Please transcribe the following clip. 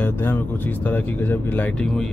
अयोध्या में कुछ इस तरह की गजब की लाइटिंग हुई।